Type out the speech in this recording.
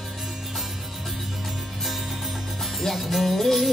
Jak mury.